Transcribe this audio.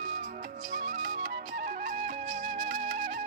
(no speech)